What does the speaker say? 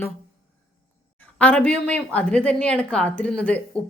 അറബിയുമ്മയും അതിനു തന്നെയാണ് കാത്തിരുന്നത്.